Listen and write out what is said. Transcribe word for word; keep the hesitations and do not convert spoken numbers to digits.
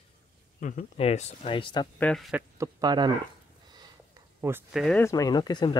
Uh-huh. Eso, ahí está perfecto para mí. Ustedes, imagino que sembraron.